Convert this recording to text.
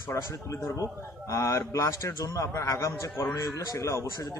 সরাসরি তুলে ধরবো। আর ব্লাস্টের জন্য আপনার আগাম যে করণীয়গুলো সেগুলো অবশ্যই যদি